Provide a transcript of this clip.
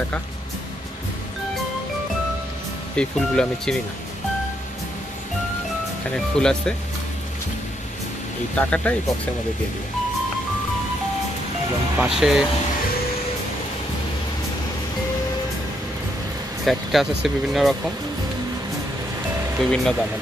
টাকা। এই ফুলগুলো আমি চিনি না। এখানে ফুল আছে, এই টাকাটা এই বক্সের মধ্যে দিয়ে দিবেন। এবং পাশে ক্যাকটাস আছে বিভিন্ন রকম, বিভিন্ন দামের।